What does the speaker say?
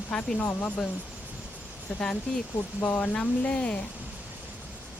พาพี่น้องมาเบิง สถานที่ขุดบ่อน้ำแร่